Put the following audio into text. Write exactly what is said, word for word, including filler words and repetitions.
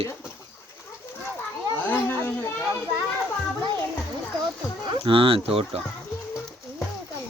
ஆ, தோட்டம்.